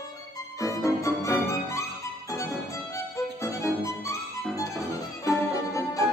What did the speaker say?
(no speech)